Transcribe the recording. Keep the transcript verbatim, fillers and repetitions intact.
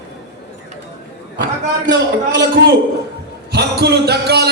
అణగారిన వర్గాలకు హక్కులు దక్కాలి.